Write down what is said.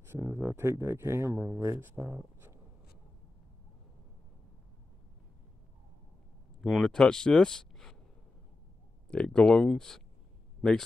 As soon as I take that camera away, it stops. You want to touch this? It glows. Makes